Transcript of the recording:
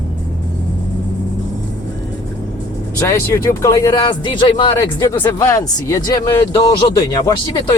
Cześć YouTube, kolejny raz DJ Marek z Diotus Events. Jedziemy do Żodynia. Właściwie to